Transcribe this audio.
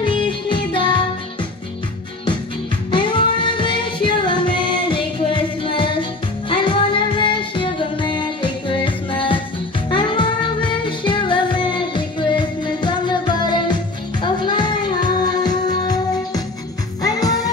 Feliz Navidad. I wanna wish you a Merry Christmas. I wanna wish you a Merry Christmas. I wanna wish you a Merry Christmas from the bottom of my heart. I wanna